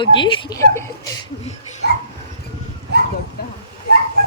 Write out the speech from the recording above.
ಹೋಗಿ. ದೊಡ್ಡ.